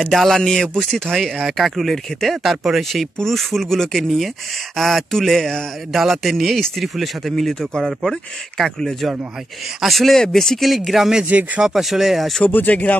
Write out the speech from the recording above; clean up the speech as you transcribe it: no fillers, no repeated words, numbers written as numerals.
ডালা নিয়ে উপস্থিত হয় কাঁকরুলের ক্ষেতে। তারপরে সেই পুরুষ ফুলগুলোকে নিয়ে তুলে ডালাতে নিয়ে স্ত্রী ফুলের সাথে মিলিত করার পরে কাঁকরুলের জন্ম হয়। আসলে বেসিক্যালি গ্রামে যে সব আসলে সবুজে ঘেরা।